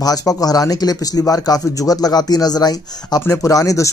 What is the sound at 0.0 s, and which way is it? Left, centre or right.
Speech, left.